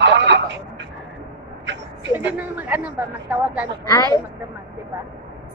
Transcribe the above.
Pwede na mag ano ba, magtawagan o Ay. Magdamag, di ba?